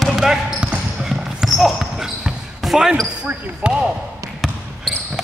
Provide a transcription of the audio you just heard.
Look back. Oh, find the freaking ball.